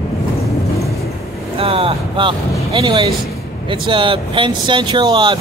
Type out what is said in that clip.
Well, anyways, it's a Penn Central.